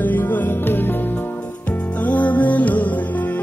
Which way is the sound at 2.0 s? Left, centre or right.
Left.